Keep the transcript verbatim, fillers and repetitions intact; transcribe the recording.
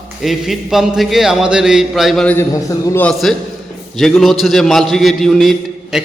এই feed pump থেকে আমাদের এই প্রাইমারি যে ভেসেলগুলো আছে, যেগুলো হচ্ছে যে মাল্টিগেট ইউনিট।